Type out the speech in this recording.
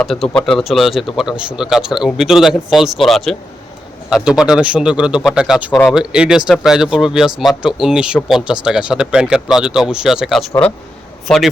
সাথে দোপাট্টাটা চলে যাচ্ছে, দোপাট্টা অনেক সুন্দর কাজ করা এবং ভিতরে দেখেন ফলস করা আছে। আর দোপাট্টা অনেক সুন্দর করে দোপাট্টা কাজ করা হবে। এই ড্রেসটার প্রাইস পড়বে বিয়াস মাত্র 1950 টাকা। সাথে pant card palazzo তো অবশ্যই আছে কাজ করা। 40।